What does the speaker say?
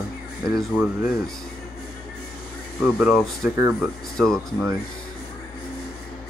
It is what it is. A little bit off sticker, but still looks nice.